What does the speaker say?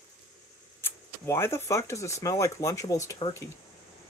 Why the fuck does it smell like Lunchables turkey?